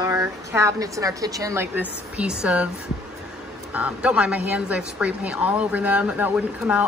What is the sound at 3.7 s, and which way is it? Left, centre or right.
A woman's voice, centre.